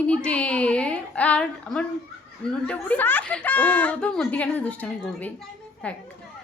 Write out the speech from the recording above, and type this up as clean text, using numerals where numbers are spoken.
মিনিটে। আর আমার নুনটা বুড়ি, ও তো মধ্যিখানে তো দুষ্টামি করবে, থাক।